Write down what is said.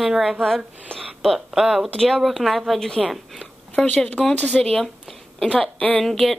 Your iPod, but with the jailbroken iPod you can. First you have to go into Cydia and get